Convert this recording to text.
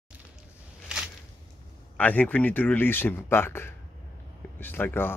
I think we need to release him back. It's like a